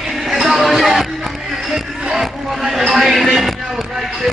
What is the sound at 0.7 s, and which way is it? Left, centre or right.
Music, centre.